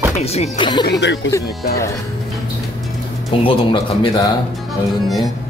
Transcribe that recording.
정신 감금될 곳이니까. 동거동락 갑니다, 연수님.